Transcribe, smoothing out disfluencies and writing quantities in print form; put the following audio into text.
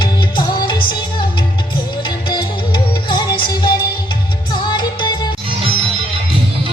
பாதி சிவம் கோலம் தரும் ஹரசிவனே ஆதிபரம்.